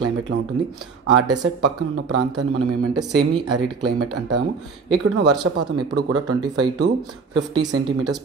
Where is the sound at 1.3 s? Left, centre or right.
Right.